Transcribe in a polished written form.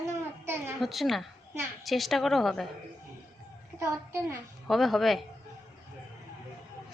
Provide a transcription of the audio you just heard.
হচ্ছে না। হচ্ছে না? না। চেষ্টা করো, হবে। হচ্ছে না। হবে হবে।